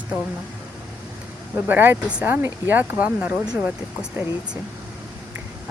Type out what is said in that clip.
Вибирайте самі, як вам народжувати в Коста-Ріці.